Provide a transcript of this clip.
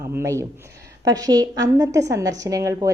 അമ്മയും. പക്ഷേ അന്നത്തെ സന്ദർശനങ്ങൾ പോലെ.